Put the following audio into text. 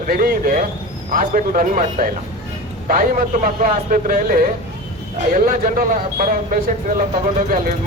Ready ಇದೆ, hospital run ಮಾಡ್ತಾ ಇಲ್ಲ. ತಾಯಿ ಮತ್ತು ಮಕ್ಕಳ ಆಸ್ಪತ್ರೆಯಲ್ಲಿ ಎಲ್ಲ ಜನರಲ್ ಬರೋ ಪೇಷಂಟ್ಸ್ ಎಲ್ಲ ತಗೊಂಡೋಗಿ ಅಲ್ಲಿ.